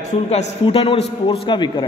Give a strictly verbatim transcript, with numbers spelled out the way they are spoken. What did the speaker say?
Capsule का स्फुटन और स्पोर्स का विकिरण।